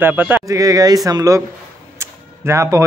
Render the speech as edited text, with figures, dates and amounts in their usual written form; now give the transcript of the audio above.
पता है गाइस हम लोग जहाँ पहुँच।